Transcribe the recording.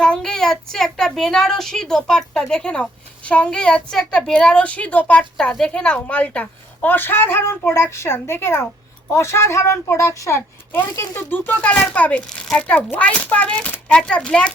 সঙ্গে যাচ্ছে একটা বেনারসি দোপাট্টা, দেখে নাও। সঙ্গে যাচ্ছে একটা বেনারসি দোপাট্টা, দেখে নাও মালটা, অসাধারণ প্রোডাকশন, দেখে নাও, অসাধারণ প্রোডাকশন। এর কিন্তু দুটো কালার পাবে, একটা হোয়াইট পাবে, একটা ব্ল্যাক।